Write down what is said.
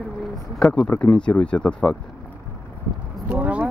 Как вы прокомментируете этот факт? Здорово.